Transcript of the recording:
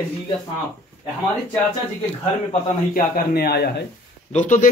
जहरीला सांप हमारे चाचा जी के घर में पता नहीं क्या करने आया है। दोस्तों देख।